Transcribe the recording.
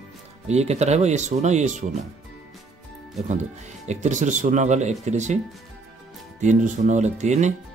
ଇଏ କେତେ ରହିବ? ଇଏ 0, ଇଏ 0। ଦେଖନ୍ତୁ, 31ରୁ 0 ଗଲେ 31, 3ରୁ 0 ଗଲେ 3।